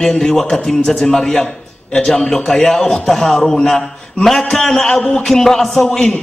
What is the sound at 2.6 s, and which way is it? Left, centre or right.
A man's voice, centre.